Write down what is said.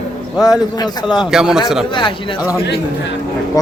ওয়ালাইকুম আসসালাম। কেমন আছেন আপনি? আলহামদুলিল্লাহ।